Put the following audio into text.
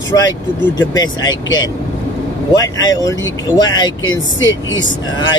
Try to do the best I can. What I can say is I